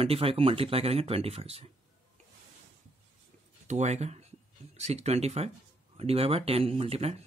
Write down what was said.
25 को मल्टीप्लाई करेंगे 25 से, तो आएगा 625 divide by 10 multiply.